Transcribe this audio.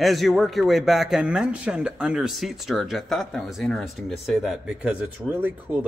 As you work your way back, I mentioned under seat storage. I thought that was interesting to say that because it's really cool.